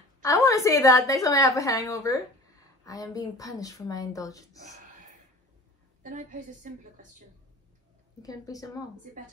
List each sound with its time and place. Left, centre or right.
0.2 s a woman's voice: centre
6.0 s a woman's voice: right
8.2 s a woman's voice: centre